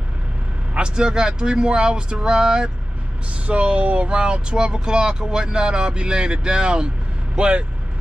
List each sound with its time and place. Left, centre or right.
0.7 s speech: right